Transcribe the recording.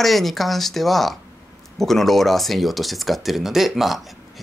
レーに関しては僕のローラー専用として使ってるので、まあ、